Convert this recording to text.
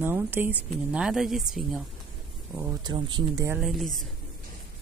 Não tem espinho, nada de espinho, ó. O tronquinho dela é liso.